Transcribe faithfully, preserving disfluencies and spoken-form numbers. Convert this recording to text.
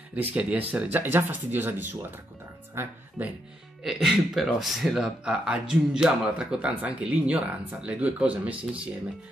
Rischia di essere già, è già fastidiosa di suo la tracotanza, eh? Bene, e, però se la, aggiungiamo alla tracotanza anche l'ignoranza, le due cose messe insieme.